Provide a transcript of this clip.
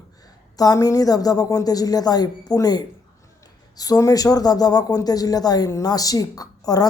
ताम्हिणी धबधबा कोणत्या जिल्ह्यात आहे? पुणे. सोमेश्वर धबधबा कोणत्या जिल्ह्यात आहे? नाशिक.